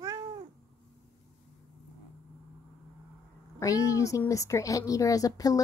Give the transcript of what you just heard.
Are you using Mr. Anteater as a pillow?